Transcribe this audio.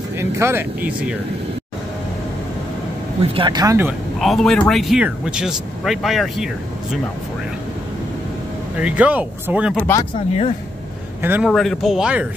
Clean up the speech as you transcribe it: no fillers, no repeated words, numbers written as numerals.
and cut it easier. We've got conduit all the way to right here, which is right by our heater. Zoom out for you. There you go. So we're gonna put a box on here and then we're ready to pull wires.